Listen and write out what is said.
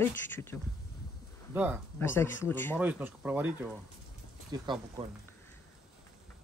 Чуть-чуть его. Да, на всякий случай. Разморозить немножко, проварить его. Слегка буквально.